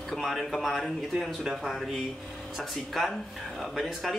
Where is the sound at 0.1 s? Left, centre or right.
Centre.